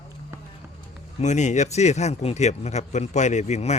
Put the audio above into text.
มื้อนี้ FC ทางกรุงเทพนะครับเพิ่นปล่อยเลขวิ่งมา